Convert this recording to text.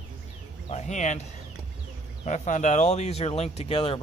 by hand. But I found out all these are linked together.